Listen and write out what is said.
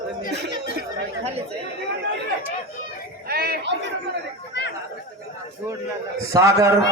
सागर.